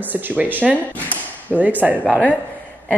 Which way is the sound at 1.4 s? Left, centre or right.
Right.